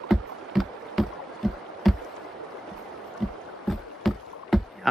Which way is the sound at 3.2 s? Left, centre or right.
Centre.